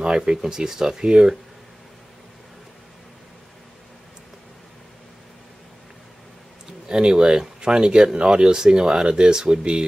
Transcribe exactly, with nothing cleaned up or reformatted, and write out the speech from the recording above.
High frequency stuff here. Anyway, trying to get an audio signal out of this would be